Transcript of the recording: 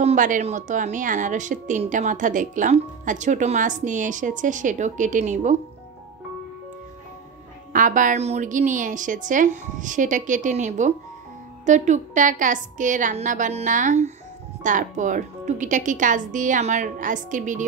প্রথমবারের মতো আমি আনারসের তিনটা মাথা দেখলাম। আর ছোট মাছ নিয়ে এসেছে, সেটাও কেটে নিব। আবার মুরগি নিয়ে এসেছে, সেটা কেটে নেব। তো টুকটাক আজকে রান্না বান্না, তারপর টুকিটাকি কাজ দিয়ে আমার আজকের ভিডিও।